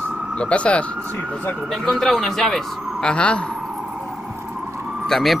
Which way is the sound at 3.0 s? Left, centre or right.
Centre.